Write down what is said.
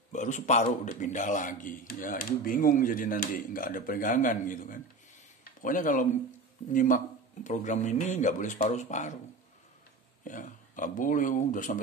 Baru separuh udah pindah lagi. Ya, itu bingung jadi nanti nggak ada pegangan gitu kan. Pokoknya kalau nyimak program ini nggak boleh separuh-separuh. Ya, nggak boleh udah sampai.